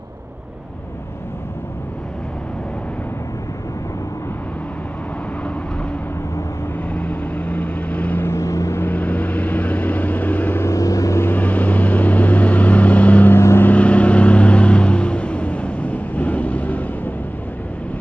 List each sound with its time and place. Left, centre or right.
6.9 s vehicle: left
8.4 s vehicle: left
8.9 s vehicle: left
10.6 s vehicle: left
11.2 s vehicle: left